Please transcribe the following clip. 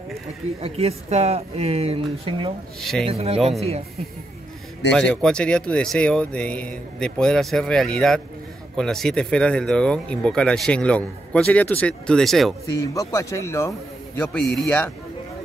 Aquí está el Shenlong. Shenlong. Mario, ¿cuál sería tu deseo de poder hacer realidad con las siete esferas del dragón, invocar a Shenlong? ¿Cuál sería tu deseo? Si invoco a Shenlong, yo pediría